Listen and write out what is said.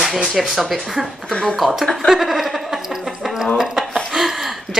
Zdjęcie w sobie. A to był kot.